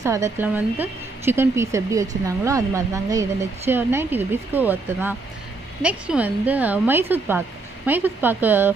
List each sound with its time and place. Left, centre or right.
0.0 s speech: centre